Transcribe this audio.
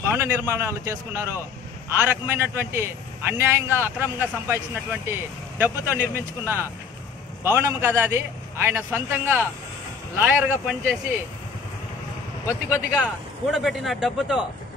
భవన నిర్మాణాలు చేసుకున్నారో ఆ రకమైనటువంటి అన్యాయంగా అక్రమంగా సంపాదించినటువంటి డబ్బుతో నిర్మించుకున్న భవనం కదా అది. ఆయన సొంతంగా లాయర్గా పనిచేసి కొద్ది కొద్దిగా కూడబెట్టిన డబ్బుతో.